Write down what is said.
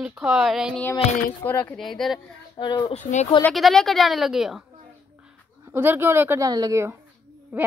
खा रही नहीं है, मैंने इसको रख दिया इधर और उसने खोला। किधर लेकर जाने लगे हो? उधर क्यों लेकर जाने लगे हो?